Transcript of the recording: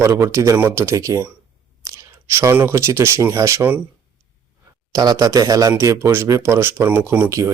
পরবর্তীদের মধ্য থেকে। স্বর্ণখচিত সিংহাসন, তারা তাতে হেলান দিয়ে বসবে পরস্পর মুখোমুখি হয়ে।